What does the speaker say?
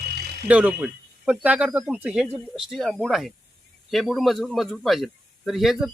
Develop होईल. पण त्याकरता तुमचं हे जे बुड आहे, हे बुड मजबूत मजबूत पाहिजे. तर हे जर